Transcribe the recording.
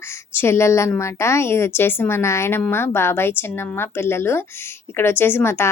చెల్లెళ్ళు అనమాట. ఇది వచ్చేసి మా నాయనమ్మ, బాబాయ్, చిన్నమ్మ పిల్లలు. ఇక్కడ వచ్చేసి మా.